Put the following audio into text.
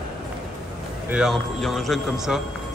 Et il y a un jeune comme ça.